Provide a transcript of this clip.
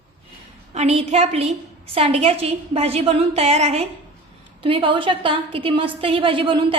आणि इथे आपली सांडग्याची भाजी बनवून तयार आहे. तुम्ही पाहू शकता किती मस्त ही भाजी बनवून तयार.